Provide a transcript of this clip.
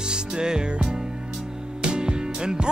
Stare. And.